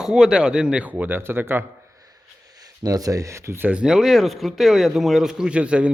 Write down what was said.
Ходить, один не ходить. Це така. На цей. Тут це зняли, розкрутили. Я думаю, розкручується він.